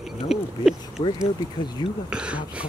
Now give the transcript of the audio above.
No, bitch. We're here because you got the cops.